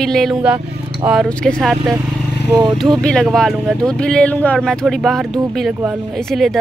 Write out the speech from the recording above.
ले लूँगा और उसके साथ वो धूप भी लगवा लूँगा, दूध भी ले लूँगा और मैं थोड़ी बाहर धूप भी लगवा लूँगा। इसीलिए।